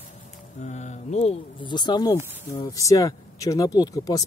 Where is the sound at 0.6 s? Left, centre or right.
Left.